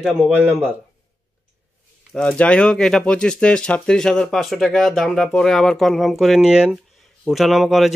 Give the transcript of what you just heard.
এটা mobile number. যাই হোক, এটা 25 23 37,500 টাকা। দামটা পরে আবার কনফার্ম করে নিয়েন, উঠানামা করে।